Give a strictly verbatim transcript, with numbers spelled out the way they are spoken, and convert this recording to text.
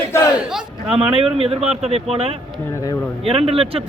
நாம் அனைவரும் எதிர்பார்த்ததைப் போல இரண்டு லட்சத்து.